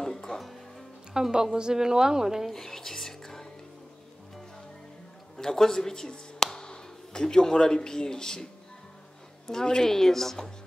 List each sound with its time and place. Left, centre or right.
0.0 s music: centre
1.3 s a woman's voice: centre
2.5 s music: centre
5.4 s speech: centre
9.5 s a woman's voice: centre